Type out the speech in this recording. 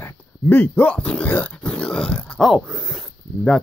Me. Oh, that.